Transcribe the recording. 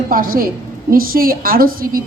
পাশে নিশ্চয়ই আরও।